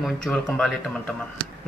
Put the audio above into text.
Muncul kembali teman-teman.